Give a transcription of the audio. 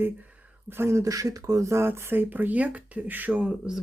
Оксані Недошитко за цей проєкт, що